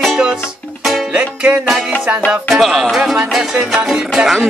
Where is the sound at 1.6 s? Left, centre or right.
Centre.